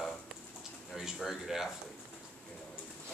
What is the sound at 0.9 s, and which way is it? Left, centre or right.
Speech, centre.